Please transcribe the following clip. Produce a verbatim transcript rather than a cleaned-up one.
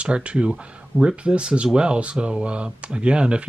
Start to rip this as well. So uh, again, if